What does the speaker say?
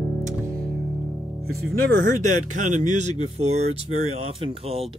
If you've never heard that kind of music before, it's very often called